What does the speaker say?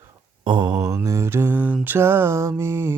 오늘은 잠이.